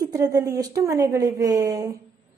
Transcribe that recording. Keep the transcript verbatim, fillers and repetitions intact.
ಚಿತ್ರದಲ್ಲಿ ಎಷ್ಟು ಮನೆಗಳಿವೆ?